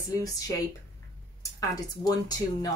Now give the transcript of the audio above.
Loose shape, and it's 129.